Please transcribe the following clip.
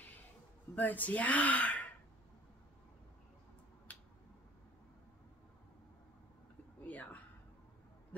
But yeah.